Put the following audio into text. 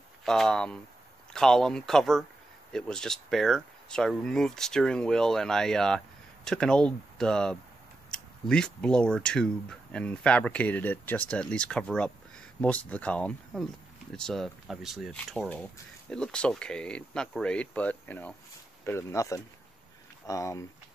column cover. It was just bare. So I removed the steering wheel and I took an old leaf blower tube and fabricated it just to at least cover up most of the column. It's obviously a Toro. It looks okay, not great, but you know, better than nothing.